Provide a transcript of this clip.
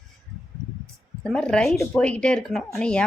இந்த மாதிரி ரைடு போய்கிட்டே இருக்கணும். ஆனால் என்